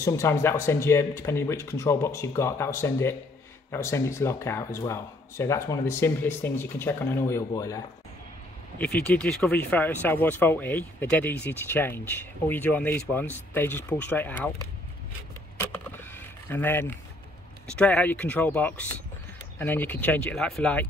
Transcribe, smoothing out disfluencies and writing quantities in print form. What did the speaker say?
Sometimes that will send you, depending on which control box you've got, that will send it to lockout as well. So that's one of the simplest things you can check on an oil boiler. If you did discover your photocell was faulty, they're dead easy to change. All you do on these ones, they just pull straight out and then straight out your control box, and then you can change it like for like.